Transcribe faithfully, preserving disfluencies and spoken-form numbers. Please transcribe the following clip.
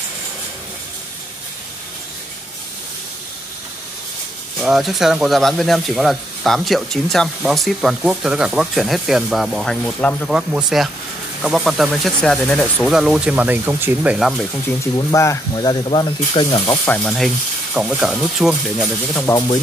Và chiếc xe đang có giá bán bên em chỉ có là tám triệu chín trăm, bao ship toàn quốc cho tất cả các bác chuyển hết tiền và bảo hành một năm cho các bác mua xe. Các bác quan tâm đến chiếc xe thì liên hệ số Zalo trên màn hình không chín bảy năm bảy không chín chín bốn ba. Ngoài ra thì các bác đăng ký kênh ở góc phải màn hình cộng với cả nút chuông để nhận được những thông báo mới.